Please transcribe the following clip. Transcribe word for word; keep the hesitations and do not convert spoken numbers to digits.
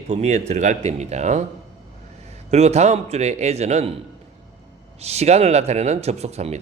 범위에 들어갈 때입니다. 그리고 다음 줄에 as는 시간을 나타내는 접속사입니다.